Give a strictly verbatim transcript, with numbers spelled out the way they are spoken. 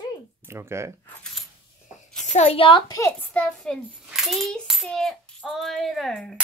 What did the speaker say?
Three. Okay. So y'all put stuff in decent order.